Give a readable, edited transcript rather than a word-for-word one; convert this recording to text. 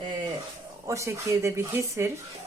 O şekilde bir his verir.